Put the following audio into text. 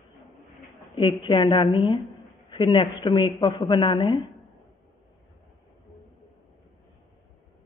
एक चैन डालनी है, फिर नेक्स्ट में एक पफ बनाना है।